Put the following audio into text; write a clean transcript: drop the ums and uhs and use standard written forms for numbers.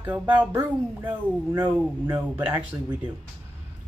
About Bruno, no, no, but actually we do.